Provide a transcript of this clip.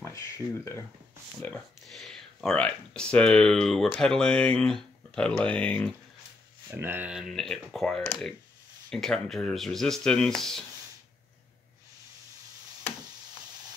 My shoe there, whatever. All right, so we're pedaling, and then it encounters resistance.